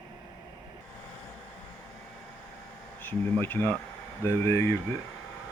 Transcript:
Şimdi makine devreye girdi.